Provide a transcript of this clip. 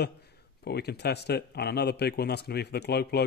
But we can test it. And another big one, that's going to be for the Glowplug.